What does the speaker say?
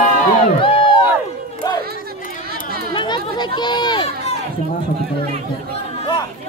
Semangat, Pak Riki. SMA 1 Kalong.